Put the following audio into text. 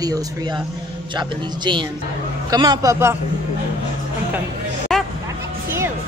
Videos for y'all, dropping these jams. Come on, Papa. I'm coming. Cute.